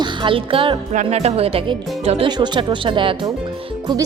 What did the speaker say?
হালকা রান্নাটা হয়ে থাকে, যতই সর্ষা টর্ষা দেওয়া হোক, খুবই।